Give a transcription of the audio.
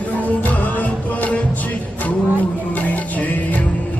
బలపరచి పూర్ణుని చేయుము.